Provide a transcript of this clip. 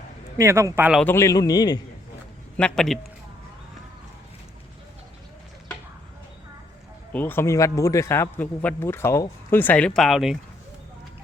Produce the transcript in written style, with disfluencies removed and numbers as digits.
เนี่ยต้องปลาเราต้องเล่นรุ่นนี้นี่ นักประดิษฐ์ โอ้เขามีวัดบูธด้วยครับดูวัดบูธเขาเพิ่งใส่หรือเปล่านี่